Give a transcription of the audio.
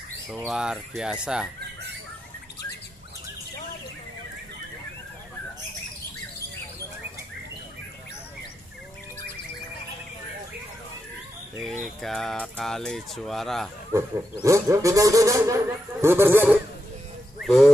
Luar biasa. Tiga kali juara. Kita.